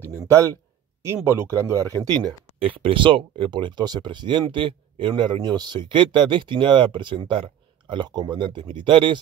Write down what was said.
Continental, involucrando a la Argentina, expresó el por entonces presidente en una reunión secreta destinada a presentar a los comandantes militares.